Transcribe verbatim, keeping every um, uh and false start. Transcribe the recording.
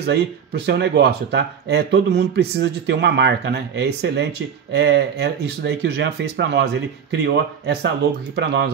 Aí pro seu negócio, tá? É, todo mundo precisa de ter uma marca, né? É excelente, é, é isso daí que o Jean fez para nós. Ele criou essa logo aqui para nós.